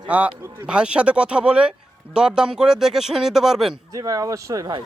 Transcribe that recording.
ভাইয়ের সাথে কথা বলে দরদাম করে দেখে শুনে নিতে পারবেন। জি ভাই অবশ্যই ভাই।